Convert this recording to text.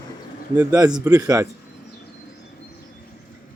Не дасть збрехать.